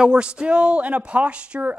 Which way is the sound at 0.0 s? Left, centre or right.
Centre.